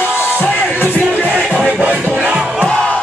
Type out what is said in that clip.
Oye, tú si no quieres, coge por tu lado.